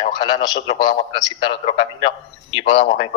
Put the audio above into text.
Ojalá nosotros podamos transitar otro camino y podamos.